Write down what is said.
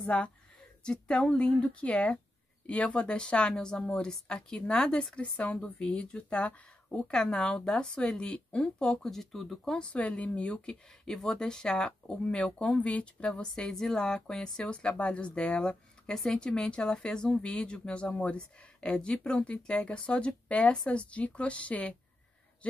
Usar de tão lindo que é. E eu vou deixar, meus amores, aqui na descrição do vídeo, tá? O canal da Sueli, Um Pouco de Tudo com Sueli Milk. E vou deixar o meu convite para vocês ir lá conhecer os trabalhos dela. Recentemente ela fez um vídeo, meus amores, de pronta entrega só de peças de crochê.